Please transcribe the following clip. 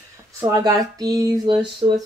So I got these little shorts.